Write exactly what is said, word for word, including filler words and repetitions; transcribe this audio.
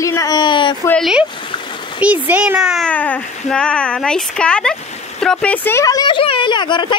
Ali na, é, fui ali, pisei na, na, na escada, tropecei e ralei o joelho. Agora tá